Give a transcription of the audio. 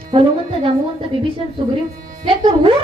हनुमंत, जांबुवंत, बिभीषण, सुग्रीव हे तर.